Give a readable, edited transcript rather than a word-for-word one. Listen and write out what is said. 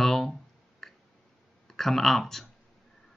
Come out.